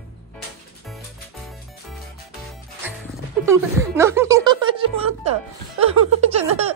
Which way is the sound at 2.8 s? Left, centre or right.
Centre.